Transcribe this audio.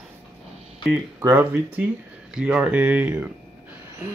Gravity, G-R-A.